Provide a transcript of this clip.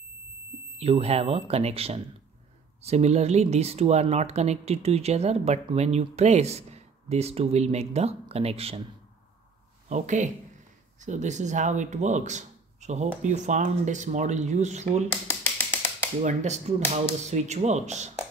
You have a connection. Similarly, these two are not connected to each other, but when you press, these two will make the connection. Okay, so this is how it works. So hope you found this model useful. You understood how the switch works.